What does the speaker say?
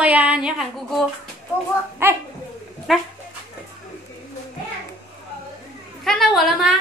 呀，你要喊姑姑。姑姑。哎，来，看到我了吗？